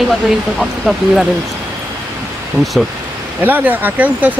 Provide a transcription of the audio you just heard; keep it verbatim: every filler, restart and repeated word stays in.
Elania, ¿a qué usted se